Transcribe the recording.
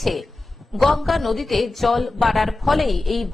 গঙ্গা নদীতে জল বাড়ার ফলেই এই।